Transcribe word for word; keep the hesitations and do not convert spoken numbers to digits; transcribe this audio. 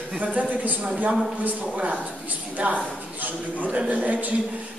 Guardate che se non abbiamo questo coraggio di sfidare, di disobbedire le leggi,